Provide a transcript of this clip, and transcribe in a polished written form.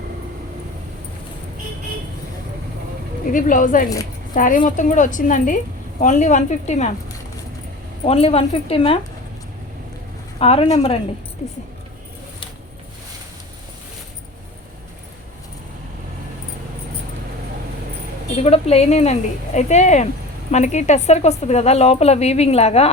ఇది బ్లౌజ్ అండి. శారీ మొత్తం కూడా వచ్చిందండి. Only 150 ma'am, only 150 ma'am. 6 number అండి. తీసి ఇది కూడా ప్లెయినేనండి. అయితే మనకి టెస్సర్కి వస్తుంది కదా లోపల వీవింగ్ లాగా.